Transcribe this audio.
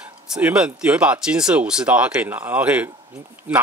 原本有一把金色武士刀，他可以拿，然后可以拿。